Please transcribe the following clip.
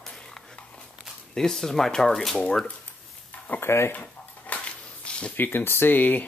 This is my target board, okay? If you can see,